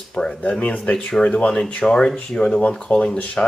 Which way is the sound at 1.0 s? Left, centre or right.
Centre.